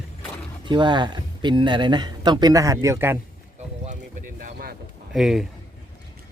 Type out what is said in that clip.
ที่ว่าเป็นอะไรนะ ต้องเป็นรหัสเดียวกัน เขาบอกว่ามีประเด็นดราม่าตรง เออ